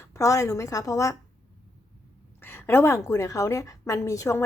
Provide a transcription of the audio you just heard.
เพราะอะไรรู้ไหมคะ เพราะว่า ระหว่างคุณกับเขาเนี่ยมันมีช่วง